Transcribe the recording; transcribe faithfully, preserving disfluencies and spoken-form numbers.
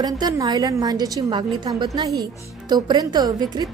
जोपर्यंत नायलॉन मांजाची मागणी थांबत नाही, तोपर्यंत विक्री.